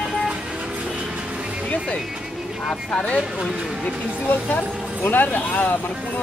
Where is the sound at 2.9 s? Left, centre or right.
Left.